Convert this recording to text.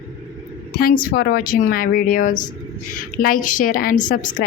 Thanks for watching my videos. Like, share and subscribe.